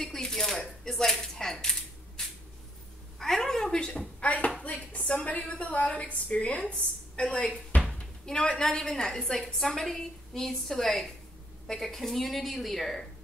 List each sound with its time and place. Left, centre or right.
0.0 s speech: centre
2.2 s a sound: centre
4.2 s a woman's voice: left
8.5 s a woman's voice: centre